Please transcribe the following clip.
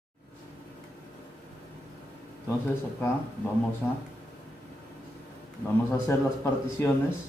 Entonces acá vamos a hacer las particiones.